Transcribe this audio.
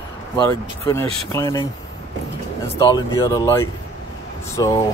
About to finish cleaning, installing the other light. So.